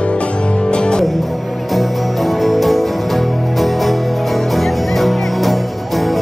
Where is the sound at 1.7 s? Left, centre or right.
Centre.